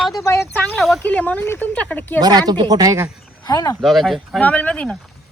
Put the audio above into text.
जाऊ दे बाई, एक चांगला वकील आहे म्हणून मी तुमच्याकडे केस आणते. बरं, तुमचे फोटो आहे का? आहे ना. दोघांचे? मोबाईल मध्ये ना.